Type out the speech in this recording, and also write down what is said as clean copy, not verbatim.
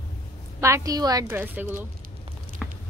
Party wear dress এগুলো।